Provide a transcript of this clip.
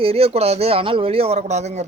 எரியக்கூடாது, அனல் வெளியே வரக்கூடாதுங்கிற.